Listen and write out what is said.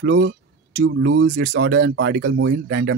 Flow tube lose its order and particle move in random.